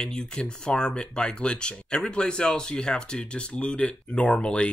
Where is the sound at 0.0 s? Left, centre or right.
Left.